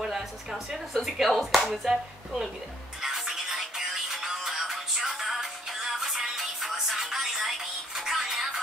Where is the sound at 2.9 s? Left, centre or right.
Centre.